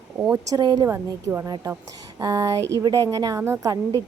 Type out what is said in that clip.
ഓച്ചിറയിൽ വന്നേക്കുവാണ് കേട്ടോ. ഇവിടെ എങ്ങനെയാണെന്ന് കണ്ടിട്ട്.